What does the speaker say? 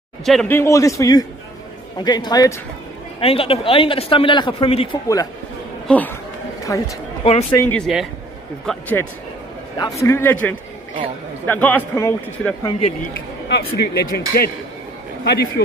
Jed, I'm doing all this for you. I'm getting tired. I ain't got the stamina like a Premier League footballer. Oh, tired. All I'm saying is, yeah, we've got Jed, the absolute legend, that got us promoted to the Premier League. Absolute legend. Jed, how do you feel?